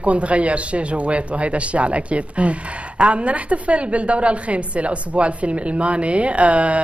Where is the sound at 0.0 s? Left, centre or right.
Right.